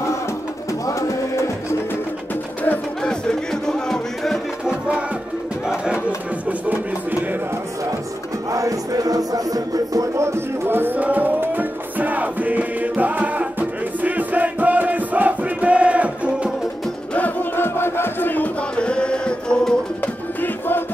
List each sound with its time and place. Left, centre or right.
0.8 s music: left
3.0 s music: centre
4.6 s music: centre
5.7 s crowd: centre
8.5 s music: right
10.1 s music: right; by 16.3 s centre
17.1 s battle cry: left
18.8 s music: centre
20.3 s music: left